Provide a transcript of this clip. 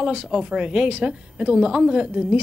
Alles over racen, met onder andere de.